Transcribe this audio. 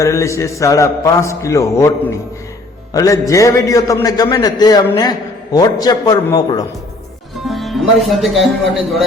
કરેલી છે 5.5 કિલો હોટની. એટલે જે વિડીયો તમને ગમે ને તે અમને વોટ્સએપ પર મોકલો. અમારી સાથે કાયમી માટે જોડાય.